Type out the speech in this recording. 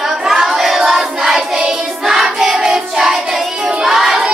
Правила знайте і знаки вивчайте, і.